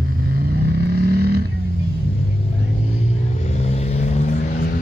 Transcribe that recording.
(no speech)